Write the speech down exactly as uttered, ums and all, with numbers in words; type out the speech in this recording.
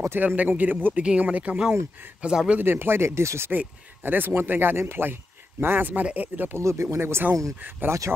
Tell them they're gonna get it whooped again when they come home, because I really didn't play that disrespect. Now, that's one thing I didn't play. Mine might have acted up a little bit when they was home, but I charged.